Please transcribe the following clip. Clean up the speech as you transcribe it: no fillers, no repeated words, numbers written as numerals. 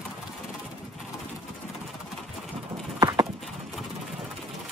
(no speech)